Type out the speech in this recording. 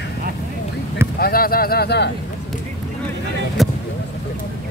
Asa, asa, asa, asa.